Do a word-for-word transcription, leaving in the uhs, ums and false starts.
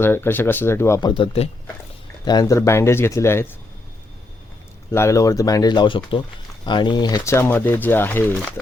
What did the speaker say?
कशा कशासाठी वापरतात ते. त्यानंतर बँडेज घेतलेले आहेत, लागल्यावर ते बँडेज लावू शकतो. आणि ह्याच्यामध्ये जे आहे.